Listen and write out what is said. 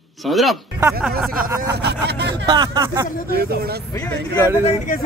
समझ रहे हो आप? गाड़ी।